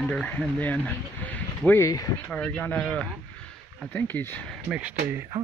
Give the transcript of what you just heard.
And then we are gonna, I think he's mixed a,